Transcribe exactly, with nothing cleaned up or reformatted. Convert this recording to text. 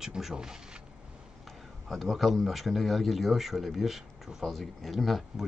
Çıkmış oldu. Hadi bakalım başka neler geliyor. Şöyle bir çok fazla gitmeyelim. Heh, buraya.